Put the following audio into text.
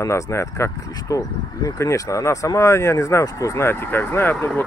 Она знает, как и что. Ну, конечно, она сама, я не знаю, что знает и как знает, но вот.